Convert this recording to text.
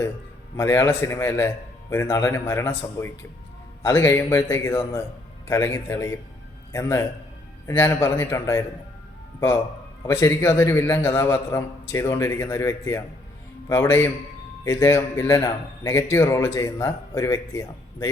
മലയാള സിനിമയിലെ ഒരു നടന് മരണം സംഭവിക്കും, അത് കഴിയുമ്പോഴത്തേക്ക് ഇതൊന്ന് കലങ്ങി തെളിയും എന്ന് ഞാൻ പറഞ്ഞിട്ടുണ്ടായിരുന്നു. അപ്പോൾ ശരിക്കും അതൊരു വില്ലൻ കഥാപാത്രം ചെയ്തുകൊണ്ടിരിക്കുന്ന ഒരു വ്യക്തിയാണ്. അപ്പോൾ അവിടെയും ഇദ്ദേഹം വില്ലനാണ്, നെഗറ്റീവ് റോള് ചെയ്യുന്ന ഒരു വ്യക്തിയാണ്.